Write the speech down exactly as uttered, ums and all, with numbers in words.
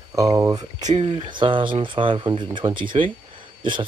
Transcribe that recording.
Of two thousand five hundred and twenty-three. Just had